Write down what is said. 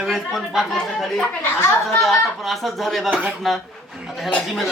वेळेस पण 5 वर्षाखाली असंच झालं, आता पण असंच झालंय बघा घटना. आता ह्याला जिम्मेदार.